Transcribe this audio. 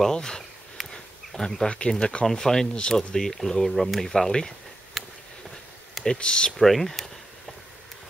12. I'm back in the confines of the Lower Rhymney Valley. It's spring.